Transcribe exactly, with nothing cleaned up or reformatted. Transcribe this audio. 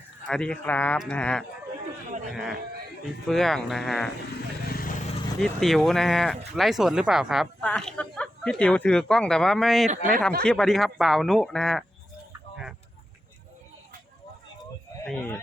สวัสดีครับนะฮะ นะฮะพี่เฟื่องนะฮะ พี่ติ๋วนะฮะไลฟ์สดหรือเปล่าครับ พี่ติ๋วถือกล้องแต่ว่าไม่ไม่ทำคลิปสวัสดีครับบ่าวนุนะฮะ นะฮะ นี่